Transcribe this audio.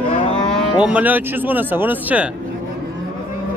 10 million 300 bunisi. Bunisichi?